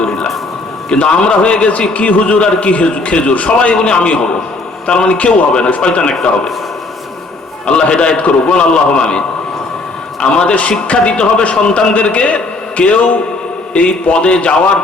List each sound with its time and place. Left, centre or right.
1.0 s a man's voice: left
3.8 s a man's voice: left
7.7 s a man's voice: left